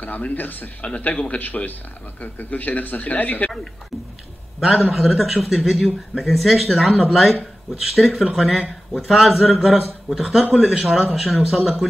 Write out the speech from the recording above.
كنا عاملين نخسر. نتائجه ما كانتش كويسة. كان كل شوية نخسر 5. الأهلي كان بعد ما حضرتك شفت الفيديو ما تنساش تدعمنا ب like وتشترك في القناة وتفعل زر الجرس وتختار كل الإشعارات عشان يوصلك كل.